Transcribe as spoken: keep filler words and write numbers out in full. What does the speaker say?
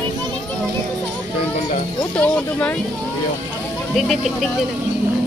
Uto, duman. Digdi, digdi na.